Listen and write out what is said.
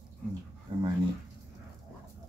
ประมาณนี้